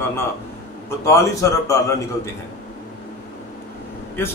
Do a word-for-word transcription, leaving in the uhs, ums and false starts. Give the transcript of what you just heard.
बतालीस अरब dollar निकलते हैं। इस।